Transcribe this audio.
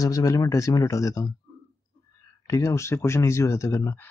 सबसे पहले मैं डेसिमल हटा देता हूँ, ठीक है, उससे क्वेश्चन ईजी हो जाता है करना।